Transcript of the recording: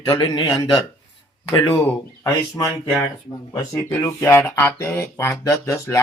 હોસ્પિટલની અંદર પેલું આયુષ્માન કાર્ડ, પછી પેલું કાર્ડ, આ તે 5, 10, 10 લાખ.